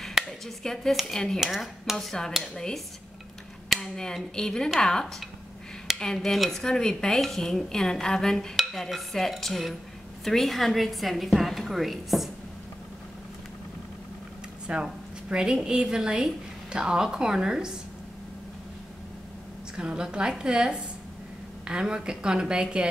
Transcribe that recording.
But just get this in here, most of it at least, and then even it out. And then it's going to be baking in an oven that is set to 375 degrees. So spreading evenly to all corners. It's going to look like this. And we're going to bake it.